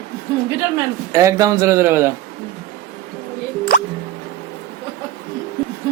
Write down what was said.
Guitar man. একদম জোরে জোরে বাজাও।